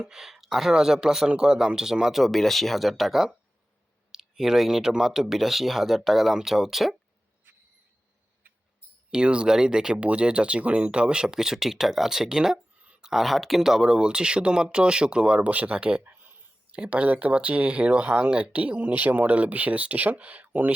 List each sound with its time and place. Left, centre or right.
0.0 s speech: centre
9.0 s speech: centre
16.0 s a sound: right
16.7 s speech: right